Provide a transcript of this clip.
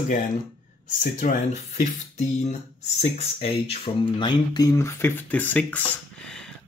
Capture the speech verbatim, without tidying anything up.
Again, Citroën fifteen six H from nineteen fifty-six.